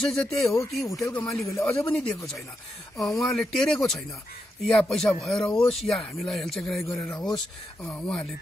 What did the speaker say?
विषय चाहिँ त्यही हो कि होटलको मालिकहरूले अझै पनि दिएको छैन, उहाँहरूले टेरेको छैन, या पैसा भएर होस् या हामीलाई हेलचेक्राइ गरेर होस्, उहाँहरूले।